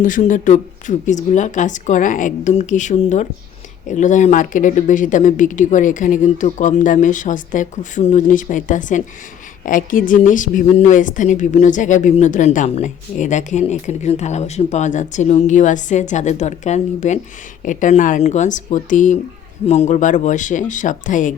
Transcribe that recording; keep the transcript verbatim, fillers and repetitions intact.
সুন্দর সুন্দর টু পিসগুলো কাজ করা একদম কি সুন্দর। এগুলো ধরেন মার্কেটে একটু বেশি দামে বিক্রি করে, এখানে কিন্তু কম দামে সস্তায় খুব সুন্দর জিনিস পাইতেছেন। একই জিনিস বিভিন্ন স্থানে বিভিন্ন জায়গায় বিভিন্ন ধরনের দাম নেয়। এই দেখেন এখানে কিছু থালা বাসন পাওয়া যাচ্ছে, লুঙ্গিও আছে, যাদের দরকার নেবেন। এটা নারায়ণগঞ্জ, প্রতি মঙ্গলবার বসে, সপ্তাহে।